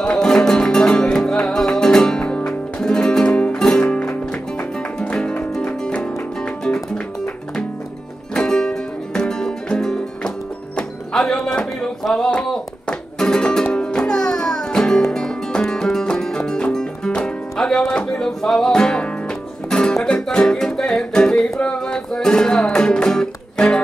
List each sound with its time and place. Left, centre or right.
0.0 s music: centre
8.4 s music: centre